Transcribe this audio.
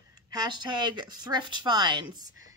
Hashtag thrift finds.